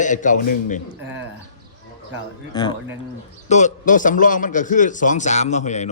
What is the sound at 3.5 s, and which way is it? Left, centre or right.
A man's voice, left.